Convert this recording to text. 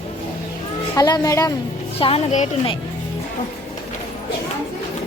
Hello madam, చాలా rate ఉన్నాయి.